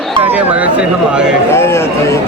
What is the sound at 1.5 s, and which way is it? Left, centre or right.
Speech, left.